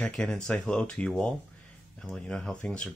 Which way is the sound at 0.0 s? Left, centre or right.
Centre.